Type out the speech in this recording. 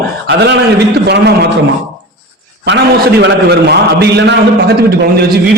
அதெல்லாம் நாங்க வித்து பணமா மாத்துறோமா? பண மோசடி வழக்கு வருமா? அப்படி இல்லைன்னா வந்து பக்கத்து வீட்டு குழந்தைய வச்சு வீடியோ.